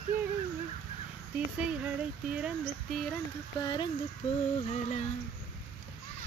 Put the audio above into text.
கிளியே, திசைகளை திறந்து திறந்து பறந்து போகலாம்.